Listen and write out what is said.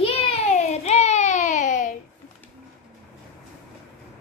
ये रेड।